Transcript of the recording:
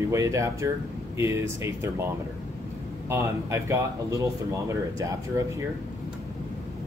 Three-way adapter is a thermometer. I've got a little thermometer adapter up here.